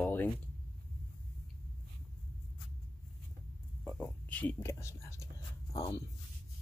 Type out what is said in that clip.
Welding. Oh, cheap gas mask.